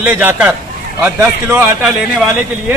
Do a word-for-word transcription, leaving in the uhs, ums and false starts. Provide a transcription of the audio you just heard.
ले जाकर और दस किलो आटा लेने वाले के लिए।